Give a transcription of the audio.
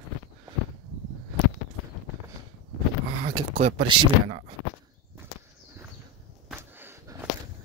ああ、結構やっぱりシビアな。